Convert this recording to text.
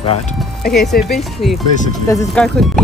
That. Okay, so basically, there's this guy called.